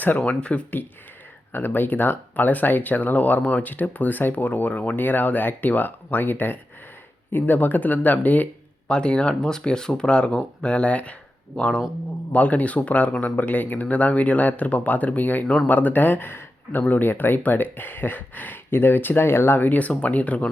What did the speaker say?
150 அந்த பைக்கு தான் பழசாயிடுச்சு, அதனால் ஓரமாக வச்சுட்டு புதுசாக இப்போ ஒரு 1 இயர் ஆகுது ஆக்டிவாக வாங்கிட்டேன். இந்த பக்கத்துலேருந்து அப்படியே பார்த்தீங்கன்னா அட்மாஸ்பியர் சூப்பராக இருக்கும். மேலே வானம், பால்கனி சூப்பராக இருக்கும் நண்பர்களே. இங்கே நின்று தான் வீடியோலாம் எடுத்துருப்பேன், பார்த்துருப்பீங்க. இன்னொன்று மறந்துட்டேன், நம்மளுடைய ட்ரைபேடு. இதை வச்சு தான் எல்லா வீடியோஸும் பண்ணிகிட்ருக்கோம்.